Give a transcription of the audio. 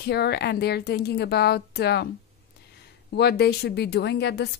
Here, and they're thinking about what they should be doing at this